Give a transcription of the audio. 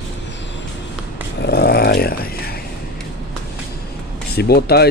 Ai, ai, ai. Se botar